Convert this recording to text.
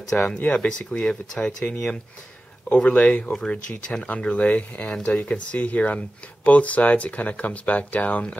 Yeah, basically you have a titanium overlay over a G10 underlay, and you can see here on both sides it kind of comes back down.